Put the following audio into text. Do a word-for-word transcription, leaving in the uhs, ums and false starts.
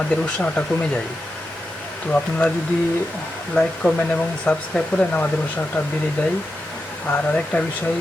আমাদের উৎসাহটা কমে যায়। তো আপনারা যদি লাইক, কমেন্ট এবং সাবস্ক্রাইব করেন, আমাদের উৎসাহটা বেড়ে যায়। আর আরেকটা বিষয়।